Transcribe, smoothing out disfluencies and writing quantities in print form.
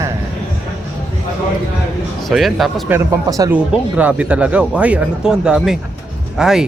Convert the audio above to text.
So yan, tapos meron pang pasalubong. Grabe talaga. Ay, ano to, ang dami. Ay.